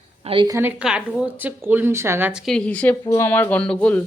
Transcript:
আর এখানে কাটবো হচ্ছে কলমি শাক। আজকের হিসেব পুরো আমার গন্ডগোল।